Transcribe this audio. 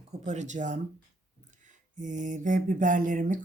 Koparacağım. Ve biberlerimi.